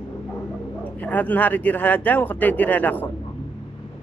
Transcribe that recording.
هذا النهار يدير هذا وغدا يدير هذا آخر.